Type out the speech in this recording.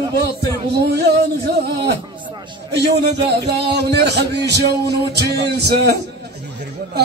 Baṭi bḍu yanxa. Yun baba ونرحب يجون وتشينسا.